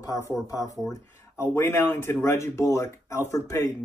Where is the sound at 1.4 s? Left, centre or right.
Left.